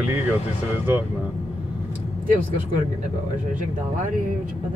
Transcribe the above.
Lygio, tai įsivaizduok, na. Tėvas kažkur irgi nebevažiuoja. Žiūrėk, da avariją jau čia padarė.